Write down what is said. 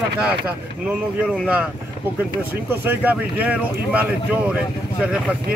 La casa no nos dieron nada, porque entre 5 o 6 gavilleros y malhechores se repartieron.